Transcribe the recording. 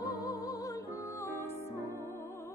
La, sol.